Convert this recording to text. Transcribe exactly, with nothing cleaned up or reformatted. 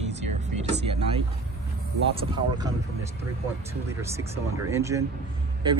Easier for you to see at night. Lots of power coming from this three point two liter six cylinder engine.